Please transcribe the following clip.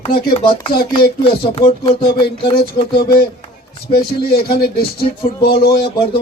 আপনাকে বাচ্চাকে একটু সাপোর্ট করতে হবে, এনকারেজ করতে হবে। স্পেশালি এখানে ডিস্ট্রিক্ট ফুটবল ও।